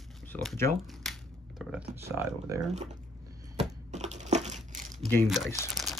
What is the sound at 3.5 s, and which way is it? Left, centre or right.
Crushing, centre.